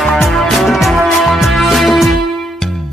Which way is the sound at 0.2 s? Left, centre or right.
Centre.